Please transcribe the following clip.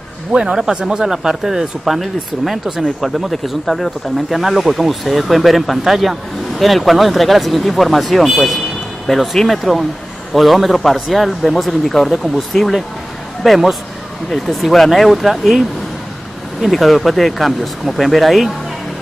Bueno, ahora pasemos a la parte de su panel de instrumentos, en el cual vemos de que es un tablero totalmente análogo, y como ustedes pueden ver en pantalla, en el cual nos entrega la siguiente información, pues velocímetro, odómetro parcial, vemos el indicador de combustible, vemos el testigo de la neutra y indicador pues de cambios, como pueden ver ahí.